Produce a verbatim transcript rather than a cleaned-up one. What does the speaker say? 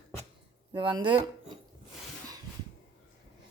இது வந்து.